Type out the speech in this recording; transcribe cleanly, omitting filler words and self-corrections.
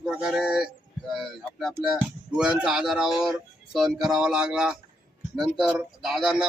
प्रकारे आपल्या आपल्या डोळ्यांचा आजारावर सहन करावा लागला. नंतर दादांना.